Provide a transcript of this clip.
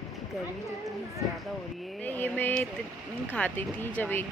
गर्मी तो इतनी ज़्यादा हो रही है। ये मैं इतनी खाती थी जब एक।